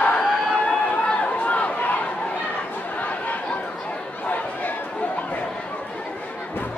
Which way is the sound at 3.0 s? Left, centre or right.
Left.